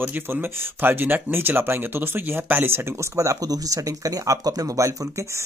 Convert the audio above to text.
4G phone में 5G net नहीं चला पाएंगे। तो दोस्तों यह है पहली सेटिंग। उसके बाद आपको दूसरी सेटिंग करनी है, आपको अपने मोबाइल फोन के